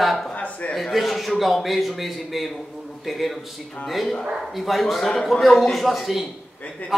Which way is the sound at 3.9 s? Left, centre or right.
Centre.